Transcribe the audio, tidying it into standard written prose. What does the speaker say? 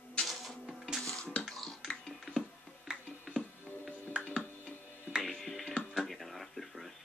Hey, I'll get a lot of food for us.